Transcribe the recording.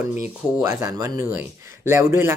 มีคู่อาจารย์ว่าเหนื่อย แล้วด้วยลัก